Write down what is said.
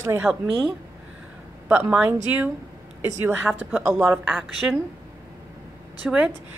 Help me, but mind you, is you'll have to put a lot of action to it.